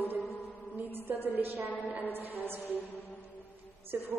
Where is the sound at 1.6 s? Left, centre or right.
Left.